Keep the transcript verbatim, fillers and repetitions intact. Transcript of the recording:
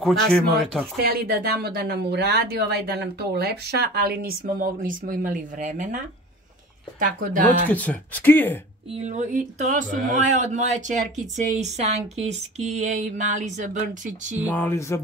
Kući Pa smo imali tako. hteli da damo da nam uradi, ovaj, da nam to ulepša, ali nismo, mogli, nismo imali vremena. Tako da... Lutkice, skije. I, lu- i to su moje od moje ćerkice i sanke, i skije i mali zabrnčići. Mali za.